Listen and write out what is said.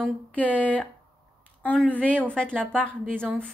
Donc, enlever au fait la part des enfants.